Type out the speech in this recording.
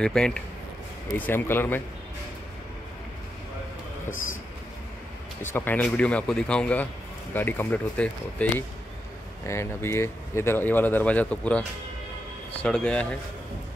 Repent यही same colour में। बस इसका फाइनल वीडियो मैं आपको दिखाऊंगा गाड़ी कंप्लीट होते होते ही। एंड अभी ये इधर ये वाला दरवाज़ा तो पूरा सड़ गया है।